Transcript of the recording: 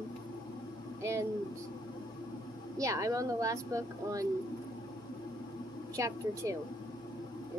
And yeah, I'm on the last book on chapter 2.